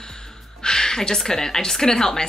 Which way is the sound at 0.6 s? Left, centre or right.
Centre.